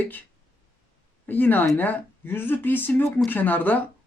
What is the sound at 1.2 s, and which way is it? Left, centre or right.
Speech, left.